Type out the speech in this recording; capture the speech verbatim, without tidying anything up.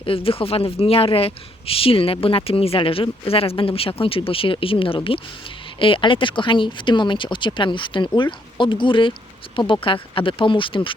Wychowane w miarę silne, bo na tym mi zależy. Zaraz będę musiała kończyć, bo się zimno robi. Ale też, kochani, w tym momencie ocieplam już ten ul od góry, po bokach, aby pomóż tym.